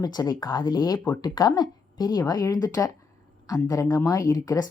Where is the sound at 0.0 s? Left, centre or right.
Centre.